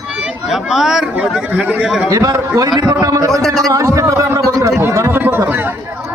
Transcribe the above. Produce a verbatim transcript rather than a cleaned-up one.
এবার ওই রিপোর্টটা আমাদের কাছে আসবে, তবে আমরা বলতে পারবো, তারপর বলতে পারবো।